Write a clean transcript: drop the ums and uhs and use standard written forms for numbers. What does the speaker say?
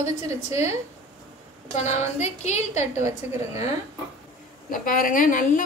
கொதிச்சிருச்சு. இப்போ நான் வந்து கீழ் தட்டு வச்சுக்கிறேங்க. இந்த பாருங்கள், நல்லா.